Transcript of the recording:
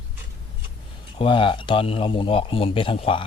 เพราะว่าตอนเราหมุนออกหมุนไปทางขวา